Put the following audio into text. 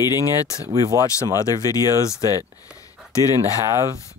It. We've watched some other videos that didn't have